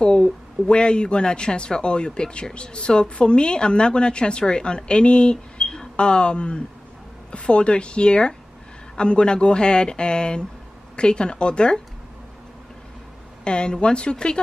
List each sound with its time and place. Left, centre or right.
0.0 s a woman's voice: left
13.4 s a woman's voice: left